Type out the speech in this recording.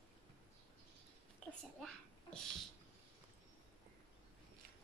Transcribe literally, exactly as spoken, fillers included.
Terus ya.